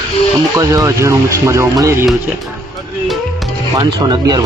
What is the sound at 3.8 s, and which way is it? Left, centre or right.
Speech, right.